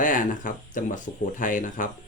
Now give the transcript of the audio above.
ร่นะครับ จังหวัดสุโขทัยนะครับ